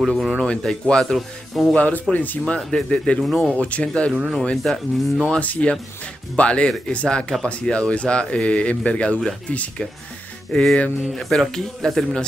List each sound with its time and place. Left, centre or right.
0.0 s speech: centre
1.1 s speech: centre
1.8 s speech: left
2.4 s speech: centre
3.2 s speech: centre
3.5 s speech: left
4.1 s speech: centre
4.6 s speech: centre
5.3 s speech: left
10.5 s speech: centre